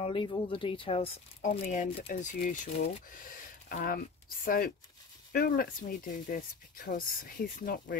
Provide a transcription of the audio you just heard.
I'll leave all the details on the end as usual. So Bill lets me do this because he's not really.